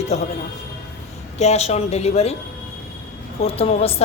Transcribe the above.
দিতে হবে না, cash on delivery. প্রথম অবস্থা।